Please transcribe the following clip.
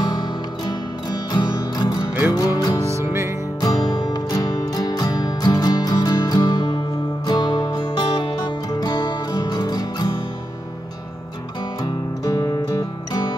It was me.